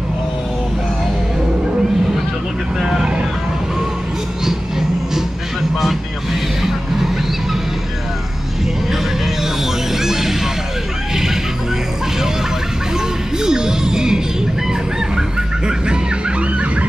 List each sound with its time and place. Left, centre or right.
2.8 s vehicle: centre
4.5 s vehicle: centre
9.9 s music: centre
13.4 s music: centre
14.7 s chicken: centre